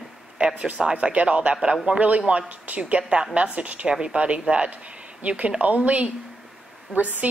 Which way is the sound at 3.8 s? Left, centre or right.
Right.